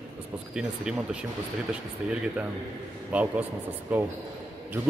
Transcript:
Tas paskutinis Rimanto Šimkaus tritaškis, tai irgi ten vau kosmosas, sakau. Džiugu.